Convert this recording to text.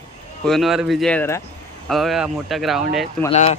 फोनवर बिझी आहे जरा. हा बघा, मोठा ग्राउंड आहे तुम्हाला.